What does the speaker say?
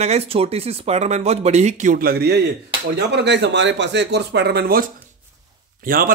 Guys छोटी सी Spiderman watch बड़ी ही cute लग रही है ये। और यहाँ पर गाइस हमारे पास है एक और स्पाइडरमैन वॉच। यहाँ पर।